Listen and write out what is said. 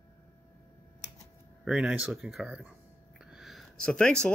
Very nice looking card. So thanks a lot.